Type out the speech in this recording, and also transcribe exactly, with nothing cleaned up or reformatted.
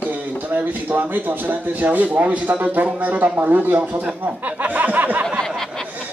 Que usted me visitó a mí, entonces la gente decía, oye, ¿cómo visita al doctor un negro tan maluco y a nosotros no?